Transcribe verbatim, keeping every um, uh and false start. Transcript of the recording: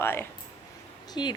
কি।